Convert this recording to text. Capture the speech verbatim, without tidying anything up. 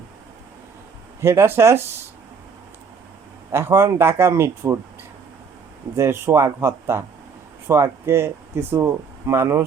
সেটা শেষ। এখন ঢাকা মিটফোর্ড যে সোহাগ হত্যা, সোহাগকে কিছু মানুষ।